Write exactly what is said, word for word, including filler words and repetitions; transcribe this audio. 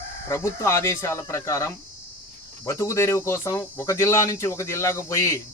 ప్రభుత్వ ఆదేశాల ప్రకారం బతుకు తెరువు కోసం ఒక జిల్లా నుంచి ఒక జిల్లాకు పోయి.